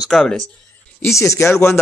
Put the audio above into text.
Cables. Y si es que algo anda